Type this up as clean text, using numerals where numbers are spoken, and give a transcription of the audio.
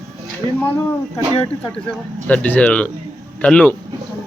Green mall 38, 37. 37 ton.